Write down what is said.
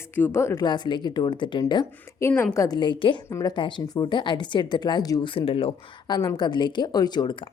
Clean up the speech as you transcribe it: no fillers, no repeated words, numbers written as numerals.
Cube ഒരു ഗ്ലാസ്സിലേക്ക് ഇട്ട് കൊടുത്തിട്ടുണ്ട്. ഇനി നമുക്കതിലേക്ക് നമ്മുടെ പാഷൻ ഫ്രൂട്ട് അരിച്ചെടുത്തിട്ടുള്ള ആ ജ്യൂസ് ഉണ്ടല്ലോ, അത് നമുക്കതിലേക്ക് ഒഴിച്ചു കൊടുക്കാം.